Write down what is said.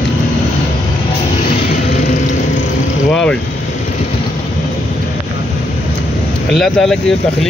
वाह भाई, अल्लाह ताला की तख्लीक।